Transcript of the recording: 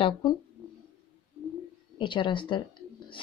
टाकून याच्यावर अस्तर.